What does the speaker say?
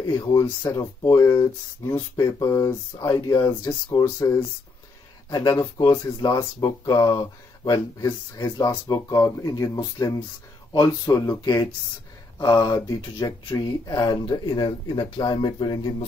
A whole set of poets, newspapers, ideas, discourses. And then, of course, his last book, his last book on Indian Muslims also locates the trajectory and in a climate where Indian